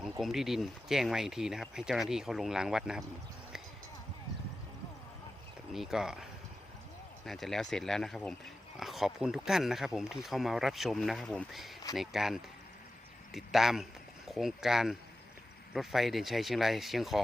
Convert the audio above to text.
ของกรมที่ดินแจ้งมาอีกทีนะครับ ให้เจ้าหน้าที่เขาลงรางวัดนะครับ ตรงนี้ก็ น่าจะแล้วเสร็จแล้วนะครับผมขอบคุณทุกท่านนะครับ ผมที่เข้ามารับชมนะครับผมในการ ติดตามโครงการ รถไฟเด่นชัยเชียงรายเชียงของ